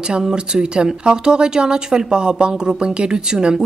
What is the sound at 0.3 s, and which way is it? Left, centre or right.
Speech, right.